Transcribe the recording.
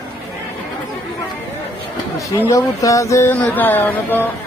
Singapore থেকে যে এটা তো।